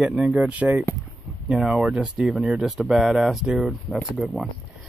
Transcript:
Getting in good shape, you know, or just even you're just a badass dude. That's a good one.